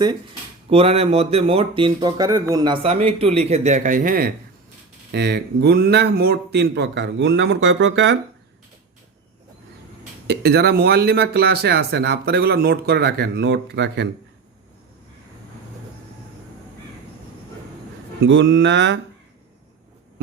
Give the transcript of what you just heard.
কোরআনের মধ্যে মোট তিন প্রকারের গুন্না আছে। আমি একটু লিখে দেখাই। হ্যাঁ, গুন্নাহ মোট তিন প্রকার। গুন্নাহ মোট কয় প্রকার? যারা মুআল্লিমা ক্লাসে আছেন আপনারা এগুলো নোট করে রাখেন, নোট রাখেন। গুন্না।